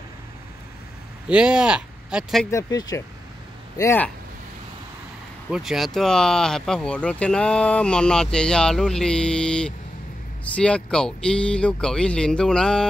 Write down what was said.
Yeah, I take the picture. Yeah. Kuv tseem tuaj hais paj huam rau thiab na, hmo no ces yog lub hli xiab 11, lub 11 hlis ntuj na.